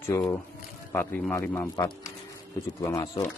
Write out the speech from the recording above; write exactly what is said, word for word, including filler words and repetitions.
Empat lima lima empat tujuh dua masuk.